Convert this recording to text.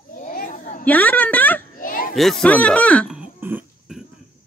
யார் வந்தா? இயேசு வந்தார்.